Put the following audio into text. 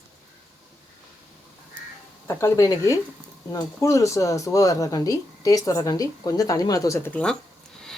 தக்காளி பிரியாணிக்கு நான் கூடுதல் சுவை வர்றதுக்காண்டி, டேஸ்ட் வர்றதுக்காண்டி கொஞ்சம் தனி மிளகாத்தூள் சேர்த்துக்கலாம்.